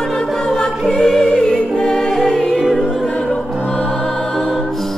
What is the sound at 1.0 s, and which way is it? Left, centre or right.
Music, centre.